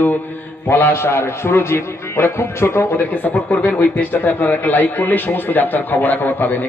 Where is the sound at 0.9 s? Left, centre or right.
Left.